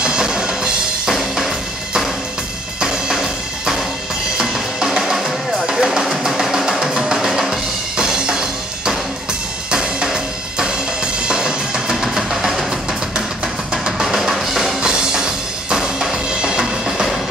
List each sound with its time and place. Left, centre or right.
0.0 s music: right
1.0 s drum kit: centre
2.8 s drum: centre
5.7 s music: centre
9.7 s drum kit: right
12.3 s music: centre
13.8 s music: centre
14.8 s music: centre